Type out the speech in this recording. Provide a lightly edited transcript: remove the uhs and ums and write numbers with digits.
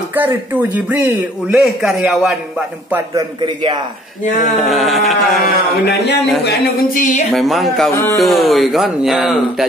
Kartu jibri uleh karyawan bak teumpat droen keureuja. Nya, meunan nyan aneuk kunci, ya. Memang ka beutôi kan, nyan